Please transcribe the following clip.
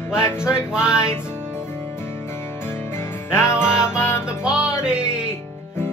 Electric lines. Now I'm on the party.